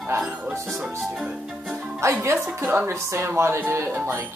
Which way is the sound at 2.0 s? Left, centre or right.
Right.